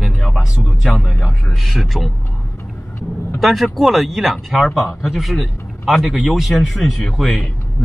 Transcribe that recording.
你要把速度降的要是适中。但是过了一两天吧，它就是按这个优先顺序会。